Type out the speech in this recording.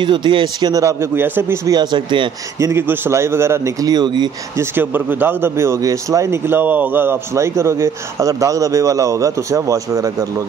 होती है। इसके अंदर आपके कोई ऐसे पीस भी आ सकते हैं जिनकी कोई सिलाई वगैरह निकली होगी, जिसके ऊपर कोई दाग धब्बे होंगे, सिलाई निकला हुआ होगा, आप सिलाई करोगे, अगर दाग धब्बे वाला होगा तो उसे आप वॉश वगैरह कर लोगे।